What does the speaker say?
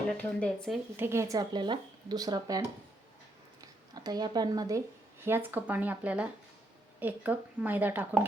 ठेवून द्यायचं आहे. इथे घ्यायचं आहे आपल्याला दुसरा पॅन. आता या पॅनमध्ये ह्याच कपाने आपल्याला 1 कप मैदा टाकून.